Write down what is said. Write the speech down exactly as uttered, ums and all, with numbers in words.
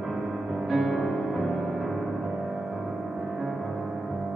(no speech)